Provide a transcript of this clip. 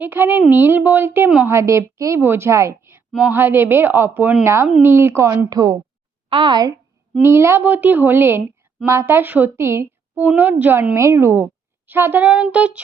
এখানে নীল বলতে মহাদেবকেই বোঝায়। মহাদেবের অপর নাম নীলকণ্ঠ। আর নীলাবতী হলেন মাতা সতীর পুনর্জন্মের রূপ। সাধারণত।